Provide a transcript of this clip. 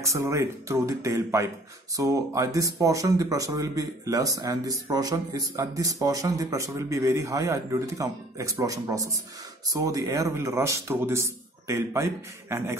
Accelerate through the tailpipe. So at this portion the pressure will be less, and this portion is at this portion the pressure will be very high due to the explosion process. So the air will rush through this tailpipe and